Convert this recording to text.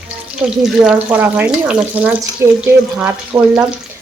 তো ভিডিও আর করা হয়নি। আনাজ ফানাজ কেটে ভাত করলাম।